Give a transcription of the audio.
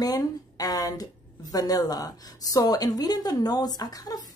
And vanilla. So in reading the notes, I kind of